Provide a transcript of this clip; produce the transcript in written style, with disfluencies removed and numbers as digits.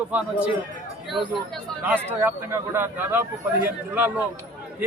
తుఫాన్ వచ్చి ఈరోజు రాష్ట్ర వ్యాప్తంగా కూడా దాదాపు 15 జిల్లాల్లో.